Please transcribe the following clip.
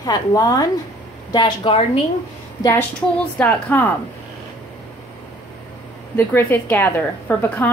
At lawn-gardening-tools.com. The Griffith Gather for pecan